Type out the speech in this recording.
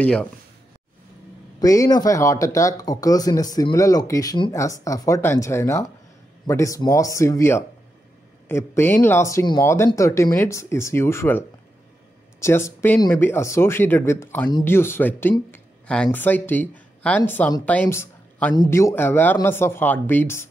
Pain of a heart attack occurs in a similar location as effort angina, but is more severe. A pain lasting more than 30 minutes is usual. Chest pain may be associated with undue sweating, anxiety, and sometimes undue awareness of heartbeats.